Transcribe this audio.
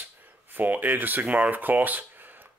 For Age of Sigmar, of course.